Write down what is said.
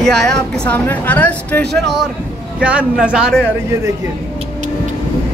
ये आया आपके सामने अरे स्टेशन, और क्या नज़ारे। अरे ये देखिए।